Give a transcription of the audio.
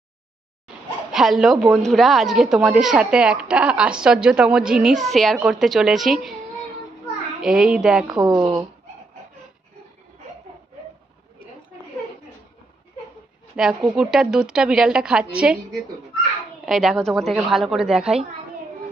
Hello বন্ধুরা, আজকে তোমাদের সাথে একটা আশ্চর্যতম জিনিস শেয়ার করতে চলেছি। এই দেখো, দেখ কুকুরটার দুধটা বিড়ালটা খাচ্ছে। এই দেখো, তোমাদেরকে ভালো করে দেখাই।